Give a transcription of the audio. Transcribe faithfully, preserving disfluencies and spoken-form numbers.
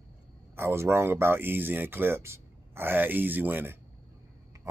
I was wrong about Eazy and Clips. I had Eazy winning.